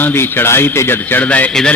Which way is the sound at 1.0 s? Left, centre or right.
Left.